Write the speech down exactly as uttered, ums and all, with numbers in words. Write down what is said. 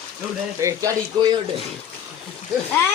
Paste അടിക്കോയോണ്ട്.